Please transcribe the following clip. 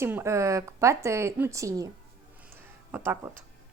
Пети, ну, тіні. Отак от.